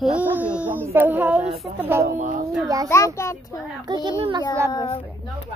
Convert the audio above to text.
Hey. Say hey, sister baby. Back at Give me my slap bracelet.